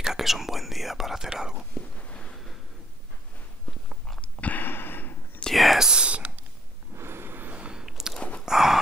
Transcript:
Que es un buen día para hacer algo. Yes.